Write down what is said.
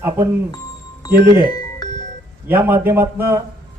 आपण केलेले आहे. या माध्यमातून.